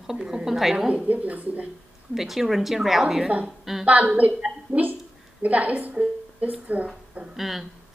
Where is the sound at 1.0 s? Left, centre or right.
Right.